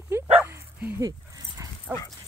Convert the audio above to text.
Oh.